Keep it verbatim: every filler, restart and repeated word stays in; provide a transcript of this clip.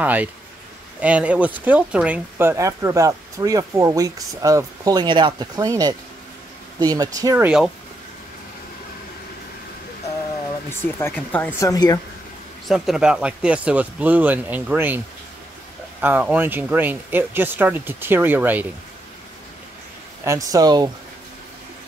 And it was filtering, but after about three or four weeks of pulling it out to clean it, the material, uh, let me see if I can find some here, something about like this, it was blue and, and green, uh, orange and green, it just started deteriorating. And so